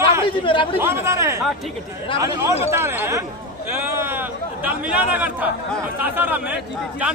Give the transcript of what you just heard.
और बता रहे हैं, ठीक है, और बता रहे हैं, डालमिया नगर था सासाराम में।